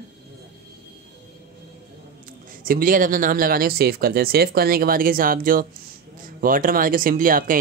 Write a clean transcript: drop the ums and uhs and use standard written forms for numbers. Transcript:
Simply guys अपना नाम लगाने को सेव करते हैं। सेव करने के बाद गाइस आप जो वाटर मार्क है सिंपली आपका।